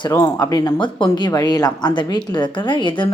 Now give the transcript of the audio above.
அப்படின்னும் போது பொங்கி வழியலாம். அந்த வீட்டில் இருக்கிற எது.